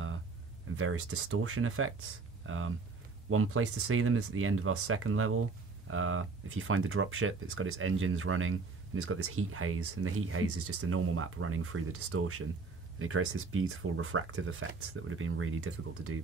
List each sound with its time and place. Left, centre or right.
0.7 s speech: right